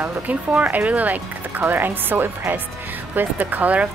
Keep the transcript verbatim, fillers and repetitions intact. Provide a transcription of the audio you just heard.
Looking for. I really like the color. I'm so impressed with the color of